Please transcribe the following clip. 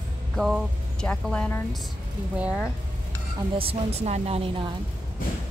Gold jack-o'-lanterns, beware. On this one's $9.99.